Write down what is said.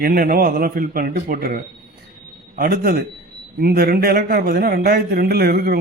என்னென்னவோ அதெல்லாம் ஃபில் பண்ணிட்டு போட்டுடுறேன். அடுத்தது இந்த ரெண்டு எலக்டார் பார்த்தீங்கன்னா 2002 இருக்கிற.